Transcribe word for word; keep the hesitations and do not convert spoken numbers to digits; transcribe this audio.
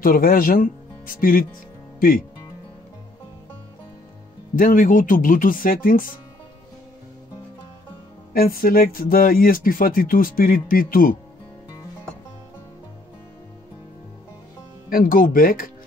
Version Spirit P. Then we go to Bluetooth settings and select the E S P thirty-two Spirit P two and go back.